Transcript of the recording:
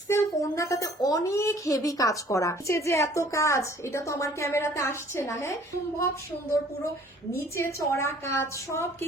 Self ওড়নাটাতে অনেক heavy কাজ করা। নিচে যে এত কাজ, এটা তো আমার ক্যামেরাতে আসছে না। হ্যাঁ, সম্ভব সুন্দর, পুরো নিচে চড়া কাজ সব।